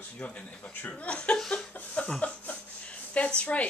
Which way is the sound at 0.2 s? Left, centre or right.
Left.